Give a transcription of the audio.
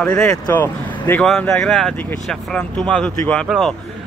Maledetto dei 40 gradi che ci ha frantumato tutti qua, però.